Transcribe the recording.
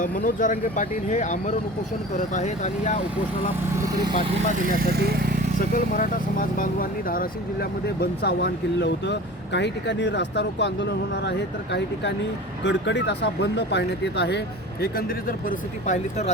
मनोज जरांगे पाटील हे आमरण उपोषण करत आहेत आणि या उपोषणाला कुठेतरी पाठिंबा देण्यासाठी सकल मराठा समाज बांधवांनी धाराशिव जिल्ह्यामध्ये बंदचं आवाहन केलेलं होतं. काही ठिकाणी रास्ता रोको आंदोलन होणार आहे, तर काही ठिकाणी कडकडीत असा बंद पाळण्यात येत आहे. एकंदरीत जर परिस्थिती पाहिली तर.